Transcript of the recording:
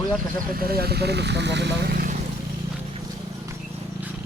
कशा प्रकारे या ठिकाणी नुकसान झालेलं आहे.